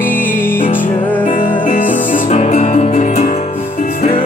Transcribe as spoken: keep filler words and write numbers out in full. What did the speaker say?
Just through.